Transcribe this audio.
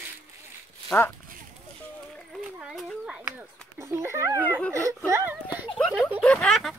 Hă?